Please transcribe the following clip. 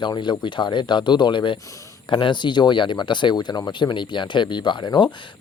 လောင်းလေးလုပ်ပေးထားတယ်ဒါသို့တော်လည်းပဲဂဏန်းစီးကြောရာဒီမှာ10ကိုကျွန်တော်မဖြစ်မနေပြန်ထည့်ပေးပါတယ်နော်။